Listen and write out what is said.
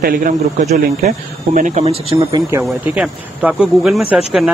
Telegram group का जो link है वो मैंने कमेंट सेक्शन में पिन किया हुआ है, ठीक है। तो आपको गूगल में सर्च करना।